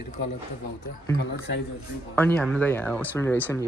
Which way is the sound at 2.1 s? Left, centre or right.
Centre.